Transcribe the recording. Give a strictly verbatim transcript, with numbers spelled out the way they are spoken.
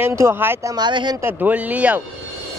એમ થયું હાય તમ આવે છે ને તો ઢોલ લઈ આવ.